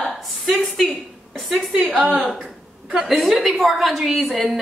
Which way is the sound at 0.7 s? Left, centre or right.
Centre.